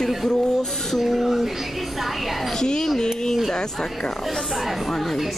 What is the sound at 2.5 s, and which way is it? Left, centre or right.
Speech, centre.